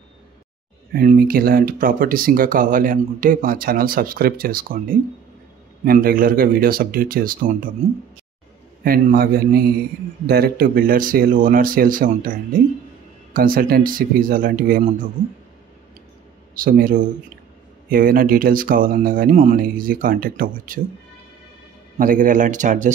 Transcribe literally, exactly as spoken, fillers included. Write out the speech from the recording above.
And మీకు ఇలాంటి properties ఇంకా కావాలి అనుకుంటే మా ఛానల్ సబ్స్క్రైబ్ చేసుకోండి. మేము రెగ్యులర్గా వీడియోస్ అప్డేట్ చేస్తూ ఉంటాము. అండ్ మావి అన్నీ direct builder sale, owner సేల్సే ఉంటాయండి. కన్సల్టెన్సీ ఫీజు అలాంటివి ఏమి ఉండవు. సో మీరు ఏవైనా డీటెయిల్స్ కావాలన్నా కానీ మమ్మల్ని ఈజీ కాంటాక్ట్ అవ్వచ్చు. మా దగ్గర ఎలాంటి ఛార్జెస్.